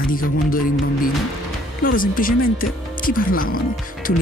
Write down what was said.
Quando eri un bambino. Loro semplicemente ti parlavano, tu li